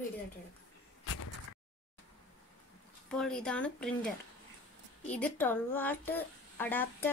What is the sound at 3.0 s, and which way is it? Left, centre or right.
A woman's voice, centre.